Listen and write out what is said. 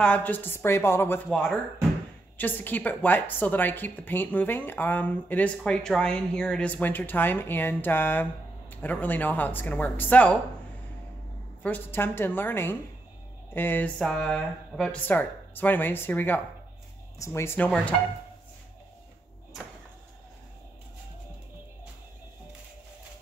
Have just a spray bottle with water just to keep it wet so that I keep the paint moving. It is quite dry in here. It is winter time, and I don't really know how it's going to work. So first attempt in learning is about to start. So anyways, here we go. Let's waste no more time.